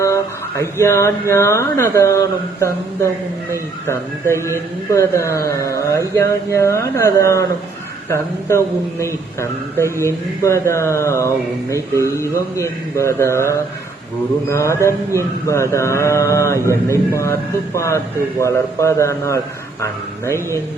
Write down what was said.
ஐயா ஞானதானம் தந்த உன்னை தந்தை என்பதா? ஐயா ஞானதானம் தந்த உன்னை தந்தை என்பதா? உன்னை தெய்வம் என்பதா? குருநாதன் என்பதா? என்னை பார்த்து பார்த்து வளர்ப்பதனால் அன்னை.